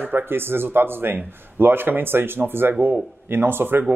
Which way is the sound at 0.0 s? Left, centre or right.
Right.